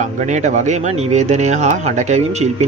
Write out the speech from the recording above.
රංගනයට වගේම නිවේදනය හා හඬ කැවීම් ශිල්පිනියක්.